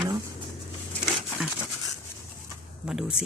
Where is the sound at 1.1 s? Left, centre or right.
Centre.